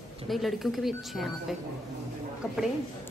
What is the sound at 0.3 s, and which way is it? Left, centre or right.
A woman's voice, centre.